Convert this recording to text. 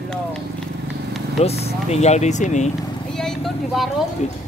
Terus tinggal di sini? Iya, itu di warung.